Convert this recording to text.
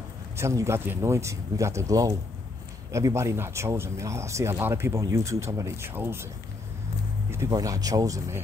I'm telling you, you got the anointing. We got the glow. Everybody not chosen, man. I see a lot of people on YouTube talking about they chosen. These people are not chosen, man.